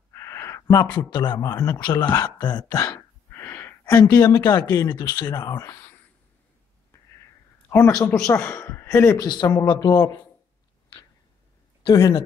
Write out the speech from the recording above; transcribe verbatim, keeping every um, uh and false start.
napsuttelemaan ennen kuin se lähtee. Että en tiedä, mikä kiinnitys siinä on. Onneksi on tuossa Philipsissä mulla tuo.